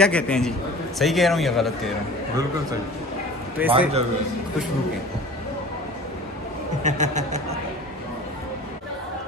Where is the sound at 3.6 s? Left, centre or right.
Centre.